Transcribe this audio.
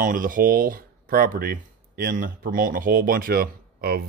The whole property in promoting a whole bunch of